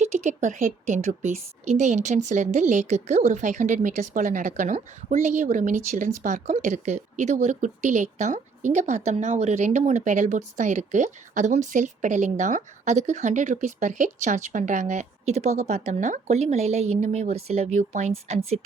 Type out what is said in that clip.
Ticket per head 10 rupees. இந்த என்ட்ரன்ஸ்லேருந்து லேக்குக்கு ஒரு 500 metres போல் நடக்கணும். உள்ளேயே ஒரு மினி சில்ட்ரன்ஸ் பார்க்கும் இருக்குது. இது ஒரு குட்டி லேக் தான். இங்கே பார்த்தோம்னா ஒரு 2-3 பெடல் போட்ஸ் தான் இருக்குது. அதுவும் செல்ஃப் பெடலிங் தான். அதுக்கு 100 rupees per head charge பண்ணுறாங்க. இது போக பார்த்தோம்னா கொல்லிமலையில் இன்னுமே ஒரு சில view points and Siddha.